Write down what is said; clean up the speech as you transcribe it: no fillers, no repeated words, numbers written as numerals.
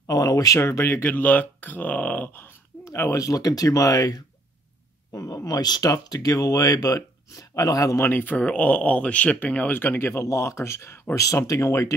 I want to wish everybody a good luck. I was looking through my stuff to give away, but I don't have the money for all the shipping. I was going to give a lock or something away to